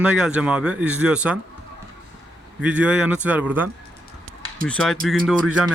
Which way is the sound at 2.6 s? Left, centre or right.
Centre.